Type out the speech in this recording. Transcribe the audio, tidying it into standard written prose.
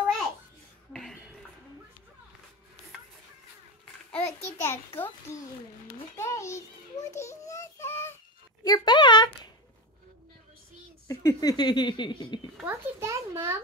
Away. I will get that cookie in the face. What is that? You're back. Look at that, Mom.